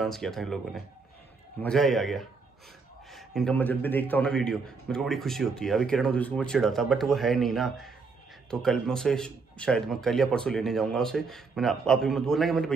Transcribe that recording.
Dance किया था इन लोगों ने, मज़ा ही आ गया इनका। मैं जब भी देखता हूँ ना वीडियो, मेरे को बड़ी खुशी होती है। अभी किरण उसको मैं चिढ़ा था, बट वो है नहीं ना, तो कल मैं उसे शायद मैं कल या परसों लेने जाऊँगा उसे। मैंने आप ही मत बोलना कि मैंने।